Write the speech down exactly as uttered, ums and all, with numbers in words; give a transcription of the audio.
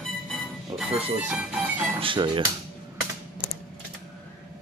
Well, first let's show you.